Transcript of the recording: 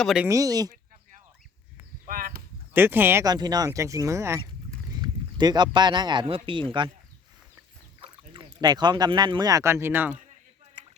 บ่ได้มี ตึกแหก่อนพี่น้อง จังสิเมือ ตึกเอาปลานางอาจเมือปิ้งก่อน ได้ของกำนันเมือก่อนพี่น้อง